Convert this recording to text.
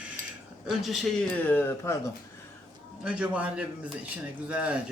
Önce şeyi, pardon. Önce muhallebimizin içine güzelce.